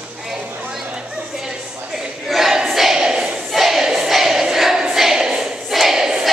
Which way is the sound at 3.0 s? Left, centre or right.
Centre.